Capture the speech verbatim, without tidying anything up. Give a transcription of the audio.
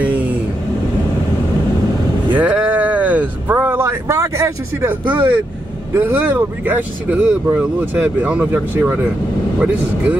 Yes, bro. Like, bro, I can actually see the hood. The hood, you can actually see the hood, bro, a little tad bit. I don't know if y'all can see it right there. Bro, this is good.